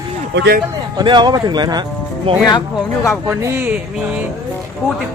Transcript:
โอเค ตอนนี้เราก็มาถึงแล้วนะฮะมองไม่ นี่ครับผมอยู่กับคนที่มีผู้ติด